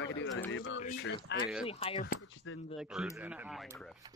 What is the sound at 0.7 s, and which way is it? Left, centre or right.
Speech, left.